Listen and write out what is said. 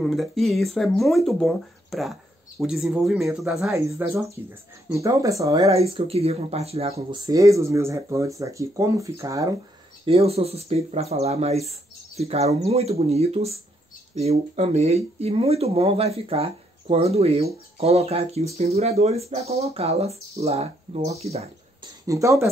Úmida, e isso é muito bom para o desenvolvimento das raízes das orquídeas. Então, pessoal, era isso que eu queria compartilhar com vocês, os meus replantes aqui, como ficaram. Eu sou suspeito para falar, mas ficaram muito bonitos. Eu amei e muito bom vai ficar quando eu colocar aqui os penduradores para colocá-las lá no orquidário. Então, pessoal,